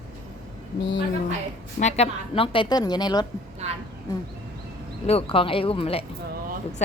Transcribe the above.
มี มากับน้องไตเติ้ลอยู่ในรถ หลาน ลูกของไอ้อุ้มแหละ อ๋อ ลูก